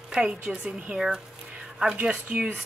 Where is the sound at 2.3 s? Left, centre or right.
Right.